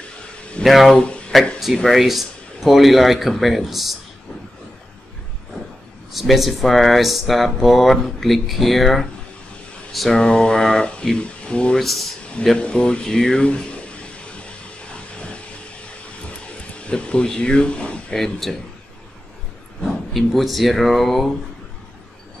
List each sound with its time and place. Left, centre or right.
0.7 s speech: centre
0.9 s speech: left
1.9 s speech: centre
6.1 s speech: centre; by 11.8 s left
11.8 s speech: centre
12.5 s a sound: left
18.1 s speech: centre
19.8 s speech: centre